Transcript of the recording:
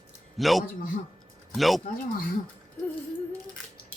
Nope. 하지 마. Nope. 하지 마.